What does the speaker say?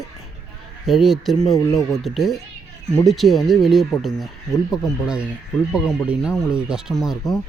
இழையை திரும்ப உள்ளே கோத்துட்டு முடிச்சியை வந்து வெளியே போட்டுங்க. உள்பக்கம் போடாதீங்க. உள்பக்கம் போட்டிங்கன்னா உங்களுக்கு கஷ்டமாக இருக்கும்.